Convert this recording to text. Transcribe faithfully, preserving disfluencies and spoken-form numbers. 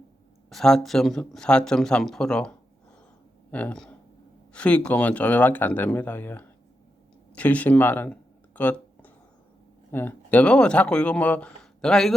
사 점 삼 퍼센트. 예. 수익금은 좀밖에 안 됩니다. 예. 칠십만 원 끝. 예. 내보고 자꾸 이거 뭐 내가 이거.